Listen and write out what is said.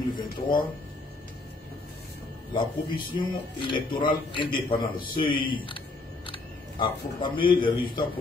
2023, la Commission électorale indépendante CEI a proclamé les résultats.